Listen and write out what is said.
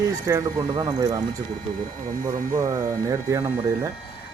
Stand கொண்டு தான் நம்ம இதை அமைச்சு கொடுத்துருக்குறோம். ரொம்ப ரொம்ப நேர்த்தியான முறையில்.